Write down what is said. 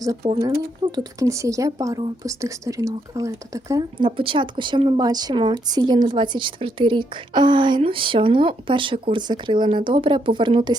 Заповнений. Ну, тут в кінці є пару пустих сторінок, але то таке. На початку, що ми бачимо? Цілі на 24 рік. Ай, ну що, ну, перший курс закрила на добре, повернутися.